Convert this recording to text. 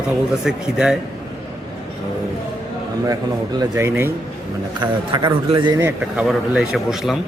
কথা বলতেছে খিদায়। তো আমরা এখনো হোটেলে যাই নাই, মানে থাকার হোটেলে যাই নাই, একটা খাবার হোটেলে এসে বসলাম।